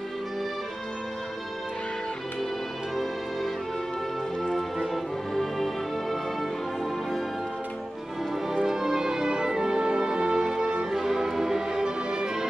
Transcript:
(no speech)